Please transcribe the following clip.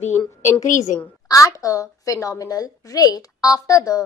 Been increasing at a phenomenal rate after the